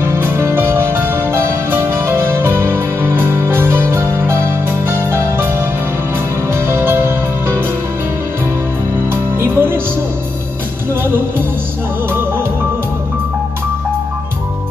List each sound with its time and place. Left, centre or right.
0.0 s music: right
9.1 s music: right